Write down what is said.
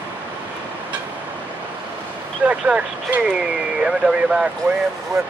6XT, MW Mac Williams with